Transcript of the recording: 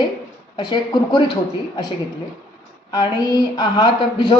असे कुरकुरीत होतील असे घेतले. आणि हा तर भिजव.